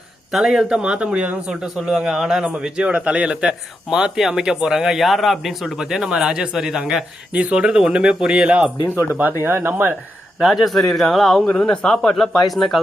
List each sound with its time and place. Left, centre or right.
0.3 s a man's voice: centre
1.6 s a man's voice: centre
9.4 s speech: right
10.4 s a man's voice: centre